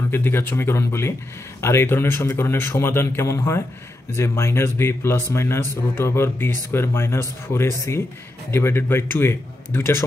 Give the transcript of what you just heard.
দ্বিঘাত সমীকরণ বলি। আর এই ধরনের সমীকরণের সমাধান কেমন হয় যে minus b plus minus root over b square minus 4ac divided by 2a, দুইটা।